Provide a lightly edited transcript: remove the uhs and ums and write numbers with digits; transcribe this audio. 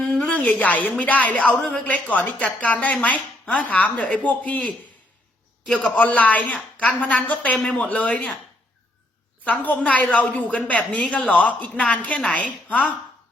เรื่องใหญ่ ๆ ยังไม่ได้เลยเอาเรื่องเล็ก ๆ ก่อนนี่จัดการได้ไหมฮะถามเถอะไอ้พวกที่ เกี่ยวกับออนไลน์เนี่ย การพนันก็เต็มไปหมดเลยเนี่ย สังคมไทยเราอยู่กันแบบนี้กันเหรอ อีกนานแค่ไหนฮะ?